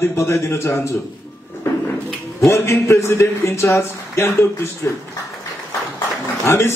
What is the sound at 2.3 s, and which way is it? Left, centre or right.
A man's voice, left.